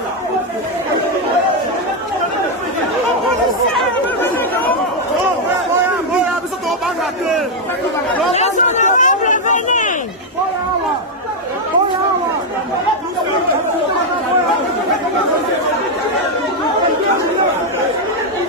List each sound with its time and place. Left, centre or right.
8.3 s chatter: left